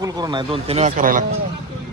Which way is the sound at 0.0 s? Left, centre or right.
Centre.